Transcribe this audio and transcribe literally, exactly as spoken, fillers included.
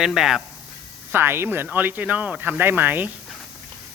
เป็นแบบ ใสเหมือน original ทำได้ไหม